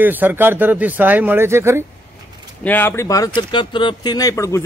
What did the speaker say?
સરકાર તરફથી સહાય મળે છે ખરી? ને આપણી ભારત સરકાર તરફથી નહીં, પણ ગુજરાત.